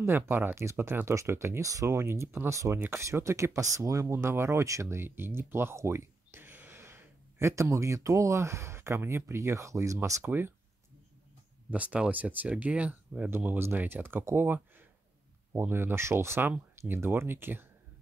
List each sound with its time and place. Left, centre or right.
0.0 s speech: right
11.7 s speech: centre